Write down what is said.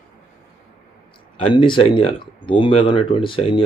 అన్ని సైన్యాలకు, భూమి మీద ఉన్నటువంటి సైన్యాలు.